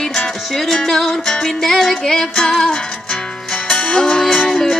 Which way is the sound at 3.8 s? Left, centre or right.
Left.